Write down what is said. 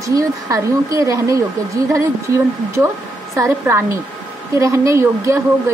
जीवधारियों के रहने योग्य, जीवधारी जीवन जो सारे प्राणी के रहने योग्य हो।